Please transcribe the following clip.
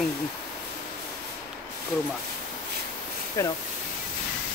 Kurma. You know.